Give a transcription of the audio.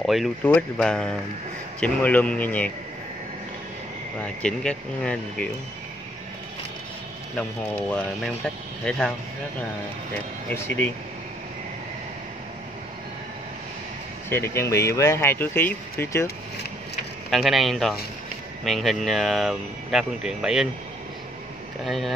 Bluetooth và chỉnh volume nghe nhạc và chỉnh các kiểu đồng hồ mang cách thể thao rất là đẹp, LCD. Xe được trang bị với hai túi khí phía trước, tăng khả năng an toàn, màn hình đa phương tiện 7 inch.